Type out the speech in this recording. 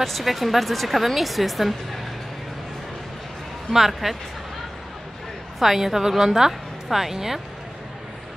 Zobaczcie, w jakim bardzo ciekawym miejscu jest ten market. Fajnie to wygląda. Fajnie.